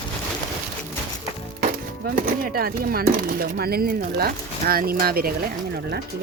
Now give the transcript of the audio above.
അപ്പം ഇതിനായിട്ട് അധികം മണ്ണില്ലല്ലോ, മണ്ണിൽ നിന്നുള്ള നിമാവിരകൾ അങ്ങനെയുള്ള.